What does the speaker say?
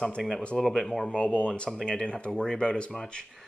Something that was a little bit more mobile and something I didn't have to worry about as much.